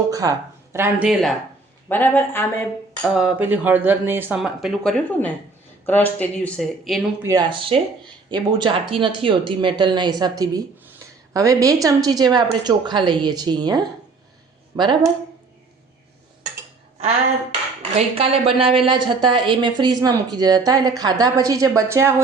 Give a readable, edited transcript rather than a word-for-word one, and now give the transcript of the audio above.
ચોખા રાંધેલા, બરાબર. આ મેં પેલી હળદરને પેલું કર્યું હતું ને ક્રશ તે દિવસે, એનું પીળાશ છે, એ બહુ જાતી નથી હોતી મેટલના હિસાબથી બી. હવે 2 ચમચી જેવા આપણે ચોખા લઈએ છીએ અહીંયા, બરાબર. આ ગઈકાલે બનાવેલા જ હતા, એ મેં ફ્રીઝમાં મૂકી દીધા હતા, એટલે ખાધા પછી જે બચ્યા હોય.